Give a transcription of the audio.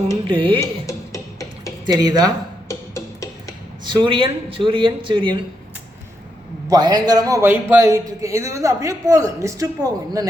உண்டு. தெரியுதா? சூரியன் சூரியன் சூரியன் பயங்கரமாக வைப்பாகிட்டு இருக்கு. இது வந்து அப்படியே போகுது, லிஸ்ட்டு போகும். இன்னும்.